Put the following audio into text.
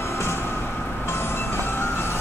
(no speech)